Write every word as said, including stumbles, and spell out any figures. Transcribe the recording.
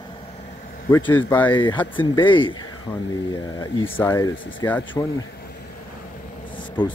Which is by Hudson Bay on the uh, east side of Saskatchewan. It's supposed